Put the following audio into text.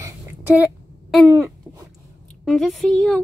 In this video,